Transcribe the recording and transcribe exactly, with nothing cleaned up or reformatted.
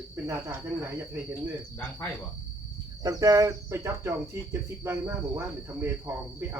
เป็นหน้าตาจังไหนอยากให้เห็นเลย ดังไพ่บ่ ตั้งแต่ไปจับจองที่เจ็ดสิบไร่มาบอกว่าเนี่ยทำเลทองไม่เอา